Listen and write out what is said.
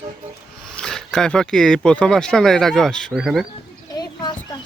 কাইফা কি এই প্রথম আসলা না এর আগে আসছো এখানে? এই ফার্স্ট।